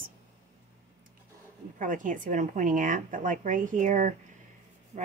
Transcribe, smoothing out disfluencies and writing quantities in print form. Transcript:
You probably can't see what I'm pointing at, but like right here,